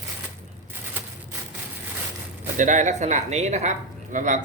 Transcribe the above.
เราจะได้ลักษณะนี้นะครับแล้วเรา